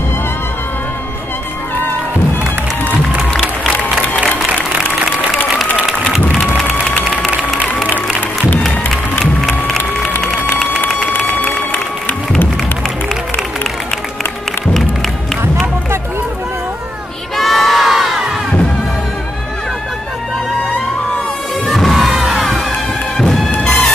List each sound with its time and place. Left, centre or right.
17.4 s crowd: centre
21.6 s music: centre
23.1 s music: centre
23.6 s music: left